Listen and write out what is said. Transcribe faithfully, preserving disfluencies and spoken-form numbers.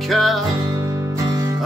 Cow.